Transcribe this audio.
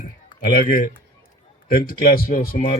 అలాగే 10th క్లాస్లో సుమారు.